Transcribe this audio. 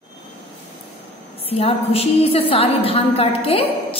सियार खुशी से सारी धान काट के।